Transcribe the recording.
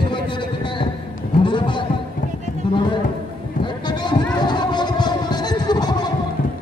ᱱᱚᱰᱮ।